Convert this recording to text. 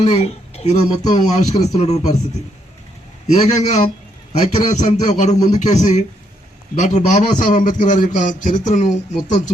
ఈరోజు మొత్తం ఆవిష్కరిస్తున్నటువంటి పరిస్థితి. ఏకంగా ఐక్యరాజ్య సమితి ఒక అడుగు ముందుకేసి డాక్టర్ బాబాసాహెబ్ అంబేద్కర్ గారి యొక్క చరిత్రను మొత్తం.